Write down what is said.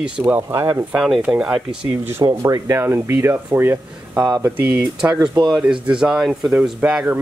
Well, I haven't found anything that IPC just won't break down and beat up for you. But the Tiger's Blood is designed for those bagger